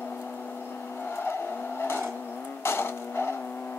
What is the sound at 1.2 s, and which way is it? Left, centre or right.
Vehicle, left.